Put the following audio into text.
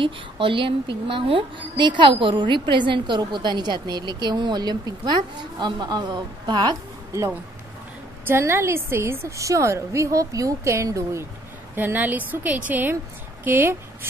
ઓલિમ્પિકમાં હું દેખાવ કરું, રિપ્રેઝેન્ટ કરું પોતાની જાતને, એટલે કે હું ઓલિમ્પિકમાં ભાગ લઉં. Journalist says, "Sure, we hope you can do it." Journalist શું કહે છે કે